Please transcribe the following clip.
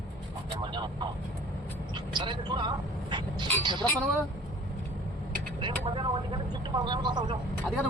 మధ్యాహ్నం. సరే అయితే చూడా. ఎప్పుడు వస్తావు నువ్వు? రేపు మధ్యాహ్నం 1 గంటకి షిఫ్ట్ 11 గంటలకు వస్తా ఉదయం. అది కాదు.